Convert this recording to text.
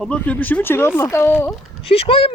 Abla döpüşümü çek abla. Şişko. Şişkoyum.